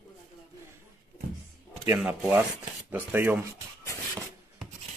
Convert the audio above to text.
Пенопласт достаем.